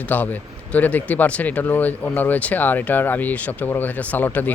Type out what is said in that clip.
দিতে হবে। তো এটা দেখতেই পারছেন, এটা ওড়না রয়েছে। আর এটার আমি সবচেয়ে বড় কথা, এটা সালোয়ারটা।